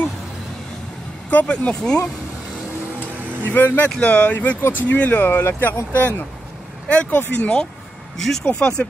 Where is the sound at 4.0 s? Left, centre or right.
Left.